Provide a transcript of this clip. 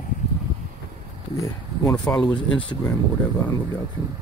Yeah, you want to follow his Instagram or whatever. I don't know if y'all can.